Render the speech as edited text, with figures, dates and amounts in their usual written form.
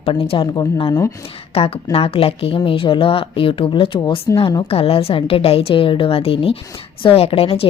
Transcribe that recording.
ఎప్పటి నుంచో అనుకుంటున్నాను. నాకు లక్కీగా మీషోలో, యూట్యూబ్లో చూస్తున్నాను కలర్స్ అంటే డై చేయడం అదిని. సో ఎక్కడైనా.